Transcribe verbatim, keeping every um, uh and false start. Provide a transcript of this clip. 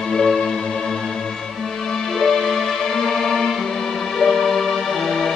(no speech)